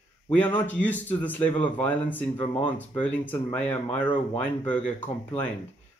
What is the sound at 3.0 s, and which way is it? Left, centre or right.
Speech, centre.